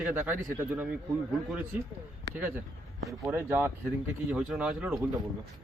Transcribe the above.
থেকে দেখাইনি, সেটার জন্য আমি খুবই ভুল করেছি, ঠিক আছে। এরপরে যা সেদিনকে কী হয়েছিল না হয়েছিল রহুলদা বলবে।